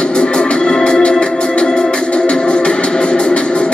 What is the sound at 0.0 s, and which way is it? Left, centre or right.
Music, left.